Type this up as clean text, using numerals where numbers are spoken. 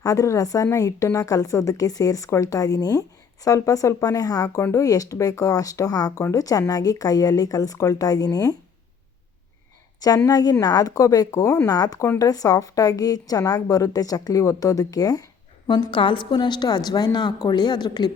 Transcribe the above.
ಅದ್ರ ರಸನ ಹಿಟ್ಟನ್ನು ಕಲಸೋದಕ್ಕೆ ಸೇರಿಸ್ಕೊಳ್ತಾ ಇದ್ದೀನಿ. ಸ್ವಲ್ಪ ಸ್ವಲ್ಪನೇ ಹಾಕ್ಕೊಂಡು ಎಷ್ಟು ಬೇಕೋ ಅಷ್ಟು ಹಾಕ್ಕೊಂಡು ಚೆನ್ನಾಗಿ ಕೈಯಲ್ಲಿ ಕಲಿಸ್ಕೊಳ್ತಾ ಇದ್ದೀನಿ. ಚೆನ್ನಾಗಿ ನಾದ್ಕೋಬೇಕು. ನಾದ್ಕೊಂಡ್ರೆ ಸಾಫ್ಟಾಗಿ ಚೆನ್ನಾಗಿ ಬರುತ್ತೆ ಚಕ್ಲಿ ಒತ್ತೋದಕ್ಕೆ. ಒಂದು ಕಾಲು ಸ್ಪೂನಷ್ಟು ಅಜ್ವೈನ ಹಾಕ್ಕೊಳ್ಳಿ. ಅದ್ರ ಕ್ಲಿಪ್.